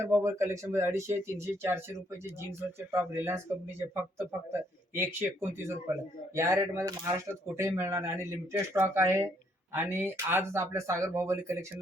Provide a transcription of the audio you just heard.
Baahubali collection मध्ये 250, 300, 400 रुपयाचे जीन्सवरचे top Reliance कंपनीचे फक्त फक्त 129 रुपयाला. या रेटमध्ये महाराष्ट्रात कुठेही मिळणार नाही आणि लिमिटेड स्टॉक आहे. आणि आजच आपल्या सागर बाहुबली कलेक्शन.